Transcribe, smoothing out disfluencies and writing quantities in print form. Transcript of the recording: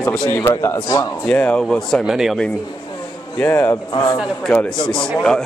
Obviously, you wrote that as well. Yeah, oh, well, so many. I mean, yeah, God, it's.